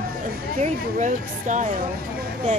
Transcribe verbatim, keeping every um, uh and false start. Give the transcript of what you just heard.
A very Baroque style that.